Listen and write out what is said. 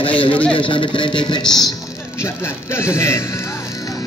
Okay, winning jersey number 33. Shot clock down to 10.